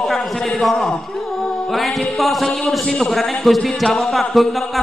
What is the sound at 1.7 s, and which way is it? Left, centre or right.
Music, centre.